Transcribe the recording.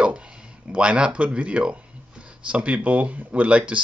Why not put video? Some people would like to